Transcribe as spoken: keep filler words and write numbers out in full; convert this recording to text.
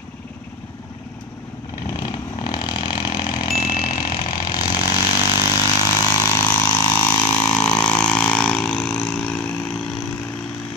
(no speech)